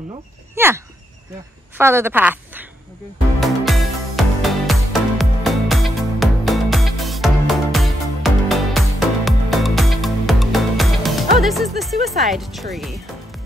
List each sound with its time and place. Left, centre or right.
0.6 s speech: centre
3.3 s music: centre
11.8 s speech: centre